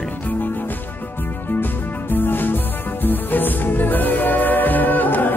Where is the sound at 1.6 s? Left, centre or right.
Left.